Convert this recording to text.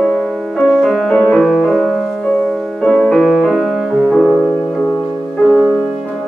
(no speech)